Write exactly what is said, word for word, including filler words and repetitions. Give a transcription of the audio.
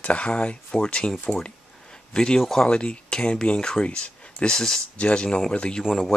To high fourteen forty. Video quality can be increased. This is judging on whether you want to